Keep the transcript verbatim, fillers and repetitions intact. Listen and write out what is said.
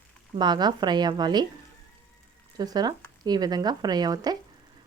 బాగా ఫ్రై అవ్వాలి. చూసారా, ఈ విధంగా ఫ్రై అవుతే.